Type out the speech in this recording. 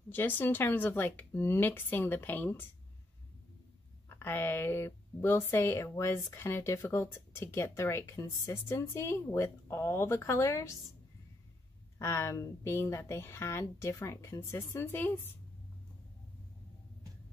Just in terms of like mixing the paint, I will say it was kind of difficult to get the right consistency with all the colors, being that they had different consistencies.